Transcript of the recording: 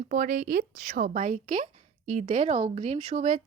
পরে ঈদ, সবাইকে ঈদের অগ্রিম শুভেচ্ছা।